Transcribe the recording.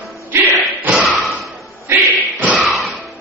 2, 3.